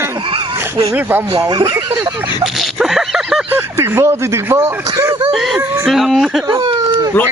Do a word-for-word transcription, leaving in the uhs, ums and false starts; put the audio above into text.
มึงมีความหวัง ตึกโบ๊ะตึกตึกโบ๊ะ ตึง รถ